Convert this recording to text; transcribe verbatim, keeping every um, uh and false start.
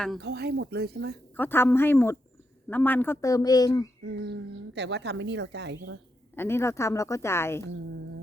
เขาให้หมดเลยใช่ไหม เขาทำให้หมด น้ำมันเขาเติมเอง อืมแต่ว่าทำไม่นี่เราจ่ายใช่ไหม อันนี้เราทำเราก็จ่าย อืม